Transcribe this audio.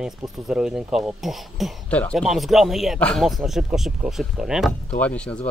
Spustu zero-jedynkowo. Puf, puf. Teraz. Ja mam zgrane jeb, mocno, szybko, szybko, szybko, nie? To ładnie się nazywa.